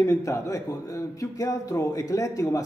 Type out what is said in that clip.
Sperimentato, ecco, più che altro eclettico, ma